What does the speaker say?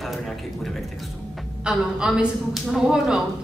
Nějaký úryvek textu. Ano, a my se pokusíme ho uhodnout.